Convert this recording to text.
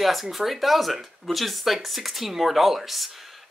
Asking for 8,000, which is like 16 more dollars.